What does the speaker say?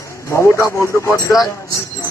Mamata Bandyopadhyay.